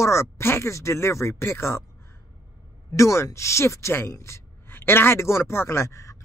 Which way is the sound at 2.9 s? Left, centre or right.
Left.